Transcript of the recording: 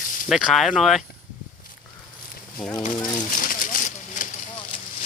ได้ขายแล้วหน่อย โอ้